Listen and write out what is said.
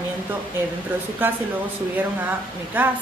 Dentro de su casa y luego subieron a mi casa.